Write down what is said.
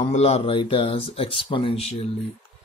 Formula write as exponentially.